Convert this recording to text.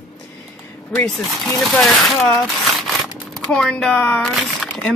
Reese's peanut butter cups, corn dogs, and